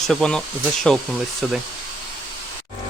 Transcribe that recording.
Щоб воно защолкнулось сюди.